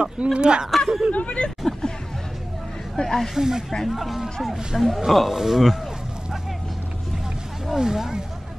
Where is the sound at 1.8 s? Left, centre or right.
Centre.